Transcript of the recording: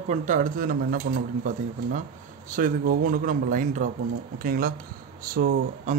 பண்ணிட்டு அடுத்தது நம்ம என்ன பண்ணணும் அப்படின்னு பார்த்தீங்க அப்படின்னா, ஸோ இதுக்கு ஒவ்வொன்றுக்கும் நம்ம லைன் ட்ரா பண்ணணும். ஓகேங்களா? ஸோ அந்த